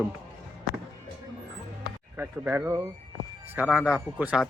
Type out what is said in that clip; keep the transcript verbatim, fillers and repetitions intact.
Cracker Barrel. Sekarang dah pukul satu.